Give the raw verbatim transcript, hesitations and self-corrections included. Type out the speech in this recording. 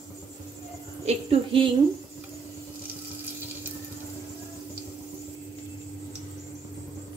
একটু হিং।